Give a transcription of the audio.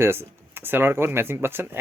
সালোয়ার কাপড় ম্যাচিং পাচ্ছেন।